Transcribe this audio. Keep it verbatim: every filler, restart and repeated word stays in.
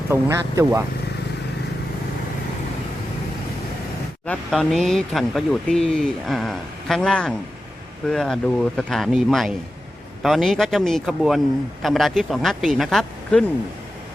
ตรงหน้าจั่ว ครับตอนนี้ฉันก็อยู่ที่อ่าข้างล่างเพื่อดูสถานีใหม่ ตอนนี้ก็จะมีขบวนธรรมดาที่ สองห้าสี่ นะครับ ขึ้น